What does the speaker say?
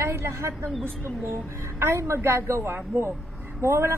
Dahil lahat ng gusto mo ay magagawa mo. Mawawala.